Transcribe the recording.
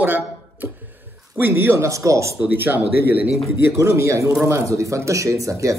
Ora, quindi io ho nascosto, diciamo, degli elementi di economia in un romanzo di fantascienza che è